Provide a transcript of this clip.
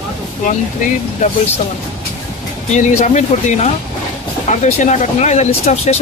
1377. நீங்கள் சப்மிட் கொடுத்தீங்கன்னா அடுத்த விஷயம் என்ன காட்டணும்னா, இதை list of station.